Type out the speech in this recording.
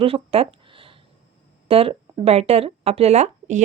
शकतात. तर बॅटर आपल्याला.